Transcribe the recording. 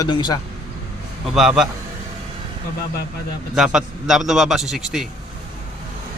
Yung isa. Mababa. Mababa pa dapat. Dapat mababa si 60.